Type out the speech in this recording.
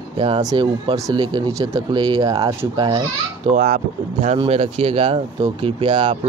यहाँ से ऊपर से लेकर नीचे तक ले आ चुका है। तो आप ध्यान में रखिएगा। तो कृपया आप।